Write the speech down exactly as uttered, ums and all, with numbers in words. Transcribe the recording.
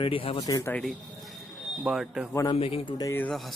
Already have a tail tidy, but one I'm making today is a.